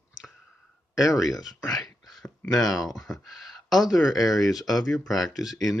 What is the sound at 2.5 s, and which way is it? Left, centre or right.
Speech, centre.